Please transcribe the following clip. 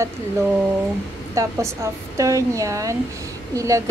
Tatlo. Tapos after nyan, ilagay